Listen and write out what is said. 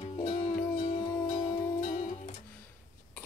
Only one.